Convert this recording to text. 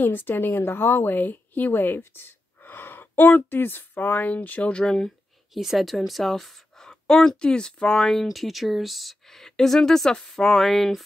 Standing in the hallway, he waved. "Aren't these fine children?" he said to himself. "Aren't these fine teachers? Isn't this a fine,